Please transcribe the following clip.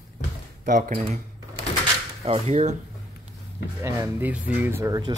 Balcony out here, and these views are just